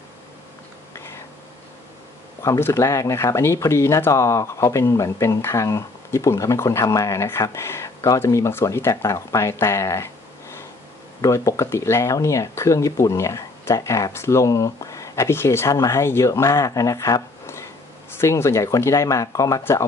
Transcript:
ความรู้สึกแรกนะครับ อันนี้พอดีหน้าจอเขาเป็นเหมือนเป็นทางญี่ปุ่นเขาเป็นคนทำมานะครับ ก็จะมีบางส่วนที่แตกต่างออกไปแต่ โดยปกติแล้วเนี่ยเครื่องญี่ปุ่นเนี่ยจะแอบลงแอปพลิเคชันมาให้เยอะมากนะครับ ซึ่งส่วนใหญ่คนที่ได้มาก็มักจะเอา